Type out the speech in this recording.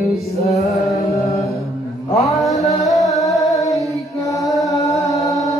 Salam alaika.